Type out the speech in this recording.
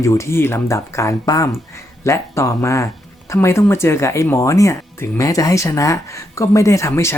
อยู่ที่ลำดับการปล้ำและต่อมาทำไมต้องมาเจอกับไอ้หมอเนี่ย ถึงแม้จะให้ชนะก็ไม่ได้ทำให้